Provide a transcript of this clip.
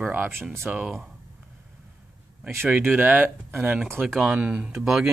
Option. So make sure you do that and then click on debugging.